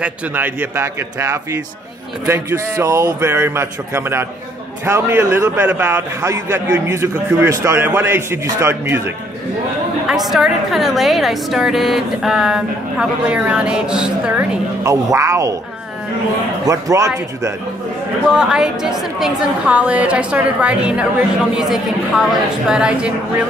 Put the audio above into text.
Tonight here back at Taffy's. Thank you so very much for coming out. Tell me a little bit about how you got your musical career started. At what age did you start music? I started kind of late. I started probably around age 30. Oh, wow. What brought you to that? Well, I did some things in college. I started writing original music in college, but I didn't really